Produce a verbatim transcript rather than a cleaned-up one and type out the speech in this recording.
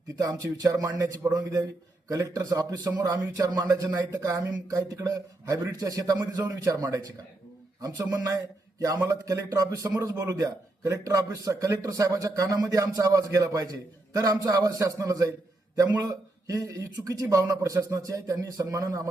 तिथं आमचे विचार मांडण्याची परवानगी द्यावी. कलेक्टर ऑफिस समोर आम्ही विचार मांडायचे नाही तर काय आम्ही काय तिकडं हायब्रिडच्या शेतामध्ये जाऊन विचार मांडायचे का? आमचं म्हणणं आहे की आम्हाला कलेक्टर ऑफिस समोरच बोलू द्या. Collector office collector साहेबाच्या कानामध्ये आमचा आवाज गेला पाहिजे, तर आमचा आवाज शासनाला जाईल. त्यामुळं ही ही चुकीची भावना प्रशासनाची आहे. त्यांनी सन्मानानं आम्हाला.